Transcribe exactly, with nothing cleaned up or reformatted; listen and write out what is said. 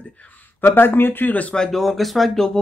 و بعد میاد توی قسمت دوم. قسمت دوم.